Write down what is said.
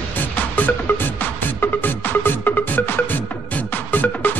(no speech)